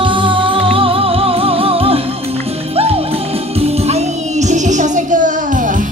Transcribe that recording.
哎，谢谢小帅哥。